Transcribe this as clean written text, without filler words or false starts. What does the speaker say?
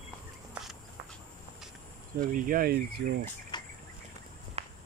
So if you guys,